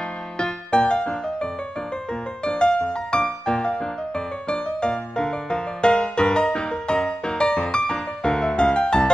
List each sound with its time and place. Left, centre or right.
0.4 s music: left